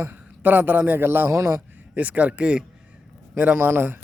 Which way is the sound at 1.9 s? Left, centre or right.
Right.